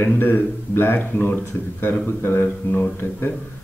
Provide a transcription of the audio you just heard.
ரெண்டு பிளாக் நோட்ஸுக்கு, கருப்பு கலர் நோட்டுக்கு.